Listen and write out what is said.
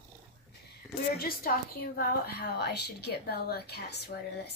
We were just talking about how I should get Bella a cat sweater that